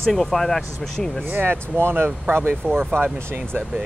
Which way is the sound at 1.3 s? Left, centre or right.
Right.